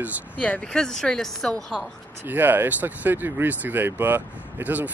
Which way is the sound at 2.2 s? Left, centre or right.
Right.